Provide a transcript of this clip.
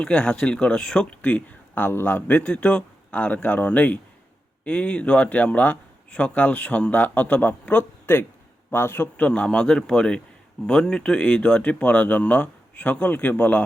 হাসিল করার শক্তি আল্লাহ ব্যতীত আর কারো নেই। এই দোয়াটি আমরা সকাল সন্ধ্যা অথবা প্রত্যেক পাঁচ ওয়াক্ত নামাজের পরে বর্ণিত এই দোয়াটি পড়ার জন্য সকলকে বলা।